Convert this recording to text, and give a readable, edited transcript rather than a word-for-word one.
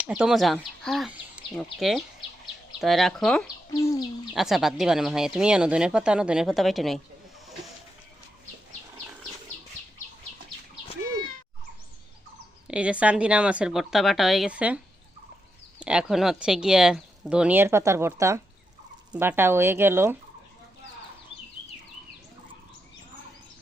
এত মজা। হ্যাঁ। ওকে, তাই রাখো। আচ্ছা, বাদ দিবা না মাহায়, তুমি আনো ধনের পাতা, আনো ধনের পাতা বাইটে নই। এই যে চান্দিনা মাছের ভর্তা বাটা হয়ে গেছে। এখন হচ্ছে গিয়ে ধনিয়ার পাতার ভর্তা বাটা হয়ে গেল।